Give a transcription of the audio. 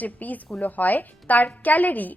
যে পিসগুলো হয় তার ক্যালোরি।